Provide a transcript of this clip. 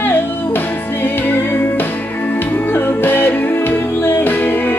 Was in a better land.